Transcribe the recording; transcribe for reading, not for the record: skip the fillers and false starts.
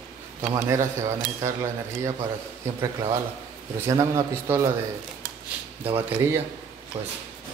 De todas maneras se va a necesitar la energía para siempre clavarla. Pero si andan una pistola de batería, pues.